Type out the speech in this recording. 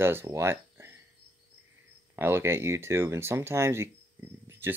Does what. I look at YouTube, and sometimes you just